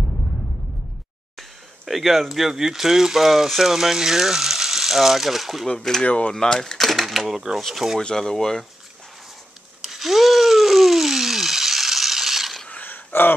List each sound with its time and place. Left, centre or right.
1.9 s speech: centre
5.7 s speech: centre
6.0 s speech: left
6.3 s speech: centre
8.0 s speech: centre
9.8 s a sound: centre
12.6 s a sound: left